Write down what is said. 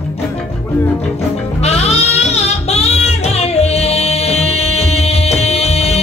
Agbára rẹ̀.